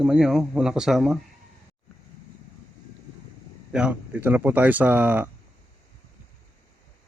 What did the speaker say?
Naman niya, oh, walang kasama. Yan, dito na po tayo sa.